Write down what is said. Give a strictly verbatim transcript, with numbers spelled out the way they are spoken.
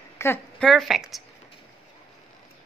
K, perfect.